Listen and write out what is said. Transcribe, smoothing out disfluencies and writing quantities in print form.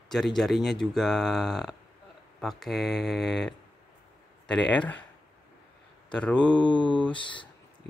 Jari-jarinya juga pakai TDR. Terus.